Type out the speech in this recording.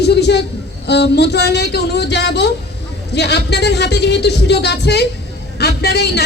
শিশু বিষয়ক মন্ত্রণালয়কে অনুরোধ জানাবো যে আপনাদের হাতে যেহেতু সুযোগ আছে, আপনারা এই।